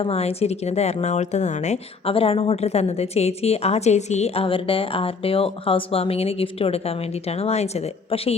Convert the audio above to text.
വാങ്ങിച്ചിരിക്കുന്നത് എറണാകുളത്ത് നിന്നാണ്. അവരാണ് ഓർഡർ തന്നത്. ആ ചേച്ചി അവരുടെ ആരുടെയോ ഹൗസ് വാമിങ്ങിന് ഗിഫ്റ്റ് കൊടുക്കാൻ വേണ്ടിയിട്ടാണ് വാങ്ങിച്ചത്. പക്ഷേ.